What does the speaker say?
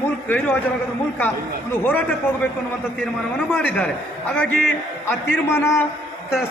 ಗೈರು ಹಾಜರಾಗೋದ್ರ ಮೂಲಕ ಒಂದು ಹೋರಾಟಕ್ಕೆ ಹೋಗಬೇಕು ಅನ್ನುವಂಥ ತೀರ್ಮಾನವನ್ನು ಮಾಡಿದ್ದಾರೆ. ಹಾಗಾಗಿ ಆ ತೀರ್ಮಾನ.